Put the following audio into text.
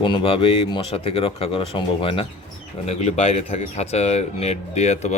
কোনোভাবেই মশা থেকে রক্ষা করা সম্ভব হয় না, কারণ এগুলি বাইরে থাকে, খাঁচা নেট দিয়ে অথবা।